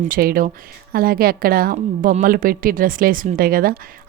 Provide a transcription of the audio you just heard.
చేయడం, అలాగే అక్కడ బొమ్మలు పెట్టి డ్రెస్సులు వేసి ఉంటాయి కదా.